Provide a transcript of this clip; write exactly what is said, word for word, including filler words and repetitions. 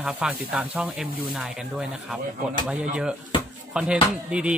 ครับฝากติดตามช่อง เอ็ม ยู ไนน์ กันด้วยนะครับ กดไว้เยอะๆ คอนเทนต์ดีๆ